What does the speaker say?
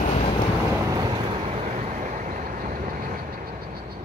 (no speech)